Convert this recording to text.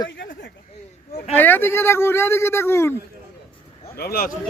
এদিকে দেখুন, এদিকে দেখুন।